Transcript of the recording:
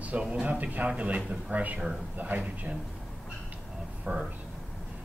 So we'll have to calculate the pressure of the hydrogen first.